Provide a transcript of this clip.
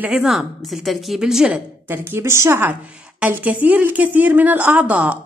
العظام، مثل تركيب الجلد، تركيب الشعر، الكثير الكثير من الأعضاء.